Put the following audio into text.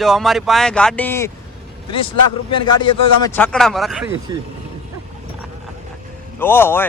જો અમારી પાસે ગાડી 30 લાખ રૂપિયાની ગાડી તો અમે છકડામાં રખડીએ છીએ. ઓ હોય.